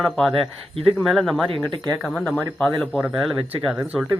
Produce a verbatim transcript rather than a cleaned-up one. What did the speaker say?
பாதை, இதுக்கு மேலே இந்த மாதிரி எங்கிட்ட கேட்காம இந்த மாதிரி பாதையில் போகிற வேலை வச்சுக்காதுன்னு சொல்லிட்டு.